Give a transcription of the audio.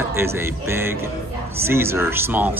Is a big Caesar, small